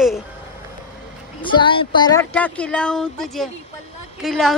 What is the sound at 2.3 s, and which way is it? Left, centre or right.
Speech, centre.